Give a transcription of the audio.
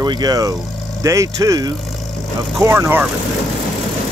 Here we go. Day 2 of corn harvesting.